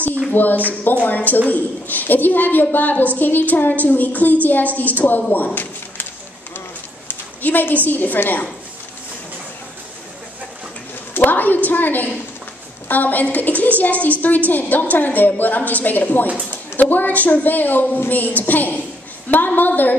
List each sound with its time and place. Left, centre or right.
0.3 s a woman's voice: left
7.1 s a woman's voice: left
11.1 s a sound: left
12.8 s a woman's voice: left